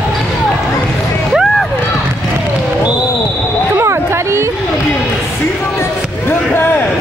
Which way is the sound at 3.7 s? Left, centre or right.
Right.